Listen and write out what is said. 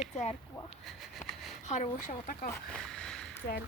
Церква. Хороша, отака церква.